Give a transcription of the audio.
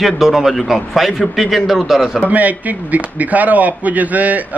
ये दोनों बाजू का 550 के अंदर उतारा सर। मैं एक एक दिखा रहा हूँ आपको, जैसे।